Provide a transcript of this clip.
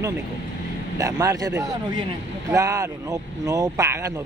La marcha de... No viene. Claro, no paga, no.